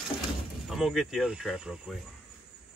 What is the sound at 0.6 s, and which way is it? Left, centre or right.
Speech, centre.